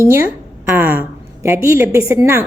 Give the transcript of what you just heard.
A. Jadi lebih senang.